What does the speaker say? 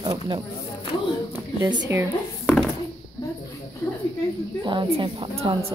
Oh, no. This here. Palatine tonsil.